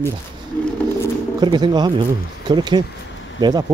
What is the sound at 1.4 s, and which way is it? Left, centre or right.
Speech, centre.